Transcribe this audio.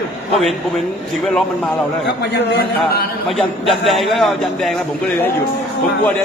ผมเห็นสิ่งแวดล้อมมันมาเราแล้ว ครับมายันแดง มายันแดงแล้วยันแดงแล้วผมก็เลยให้หยุดผมกลัวเดี๋ยว